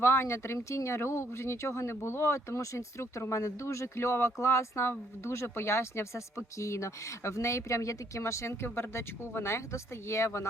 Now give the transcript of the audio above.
Тремтіння рук, вже нічого не було, тому що інструктор у мене дуже кльова, класна, дуже пояснює все спокійно. В неї прям є такі машинки в бардачку, вона їх достає, вона.